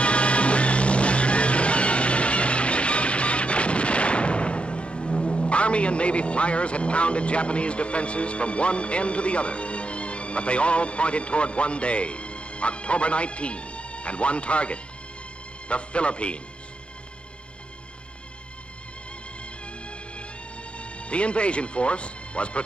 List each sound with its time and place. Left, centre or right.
0.0 s music: left
15.7 s speech: left
20.7 s speech: left